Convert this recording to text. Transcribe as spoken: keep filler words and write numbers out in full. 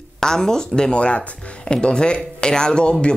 Ambos de Morat. Entonces era algo obvio.